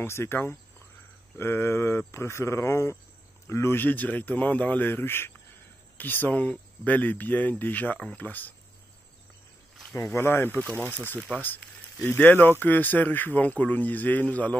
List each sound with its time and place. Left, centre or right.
0.0 s speech: left
10.1 s speech: left